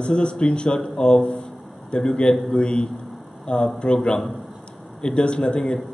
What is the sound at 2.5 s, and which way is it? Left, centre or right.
A man's voice, left.